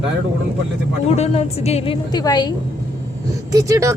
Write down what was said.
Direct उडून पडले ते पाठी. उडूनच गेली ना ती बाई. तिच्या.